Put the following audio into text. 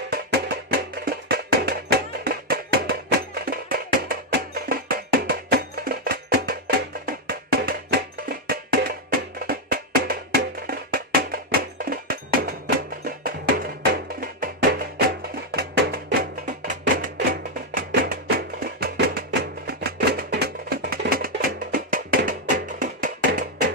(no speech)